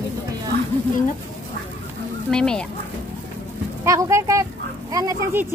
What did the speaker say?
Inget meme ya? Aku kayak enak sing siji.